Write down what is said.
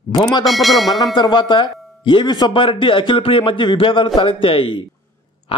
భూమా దంపతుల మరణం తర్వాత ఏవి సుబ్బారెడ్డి, అఖిలప్రియ మధ్య విభేదాలు తలెత్తాయి.